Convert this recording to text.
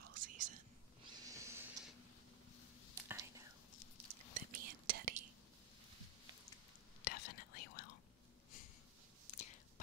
Season. I know that me and Teddy definitely will.